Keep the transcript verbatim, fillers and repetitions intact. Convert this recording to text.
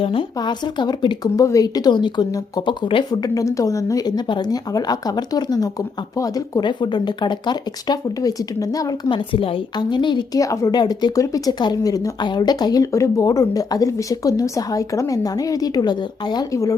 Parcel cover പിടിക്കുമ്പോൾ wait തോന്നിക്കുന്നു. Copa കുറെ food ഉണ്ടെന്ന് തോന്നുന്നു എന്ന് പറഞ്ഞ് അവൾ ആ കവർ തുറന്നു നോക്കും. അപ്പോൾ അതിൽ കുറെ ഫുഡുണ്ട്. കടക്കാർ എക്സ്ട്രാ ഫുഡ് വെച്ചിട്ടുണ്ടെന്ന് അവൾക്ക് മനസ്സിലായി. അങ്ങനെ ഇരിക്കെ അവളുടെ അടുത്തേക്കൊരു പിച്ചക്കാരൻ വരുന്നു. അയാളുടെ കയ്യിൽ ഒരു ബോർഡുണ്ട്. അതിൽ വിശക്കുന്നു, സഹായിക്കണം എന്നാണ് എഴുതിയിട്ടുള്ളത്. അയാൾ ഇവളോട്.